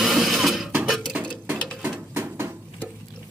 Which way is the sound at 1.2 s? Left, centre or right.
Centre.